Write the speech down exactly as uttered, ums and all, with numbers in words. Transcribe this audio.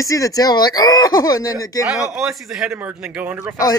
See the tail, we're like, oh, and then it came up. I, all I see is the head emerge and then go under real fast. Oh,